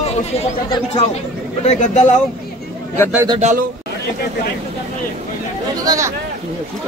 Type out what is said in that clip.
उसके ऊपर चादर बिछाओ बेटा, गद्दा लाओ, गद्दा इधर डालो।